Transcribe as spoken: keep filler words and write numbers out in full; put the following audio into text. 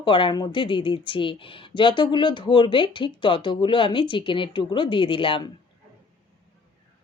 কড়ার মধ্যে দিয়ে দিচ্ছি। যতগুলো ধরবে ঠিক ততগুলো আমি চিকেনের টুকরো দিয়ে দিলাম।